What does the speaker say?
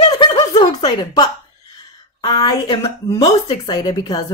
I'm so excited, but I am most excited because